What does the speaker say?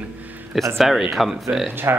It's very comfy.